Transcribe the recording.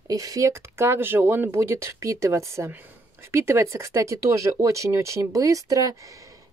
Эффект, как же он будет впитываться. Впитывается, кстати, тоже очень-очень быстро.